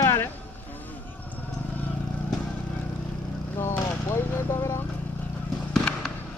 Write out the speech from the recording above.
Non, booy ñooy doomeraam.